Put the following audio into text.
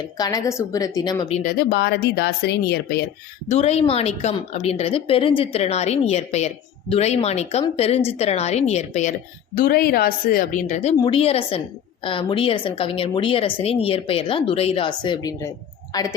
கனக சுப்புரத்தினம் அப்படின்றது பாரதிதாசனின் இயற்பெயர். துரைமாணிக்கம் அப்படின்றது பெருஞ்சித்திரனாரின் இயற்பெயர். துரைமாணிக்கம் பெருஞ்சித்திரனாரின் இயற்பெயர். துரைராசு அப்படின்றது முடியரசன் கவிஞர் முடியரசனின் இயற்பெயர் தான் துரைராசு அப்படின்றது. அடுத்து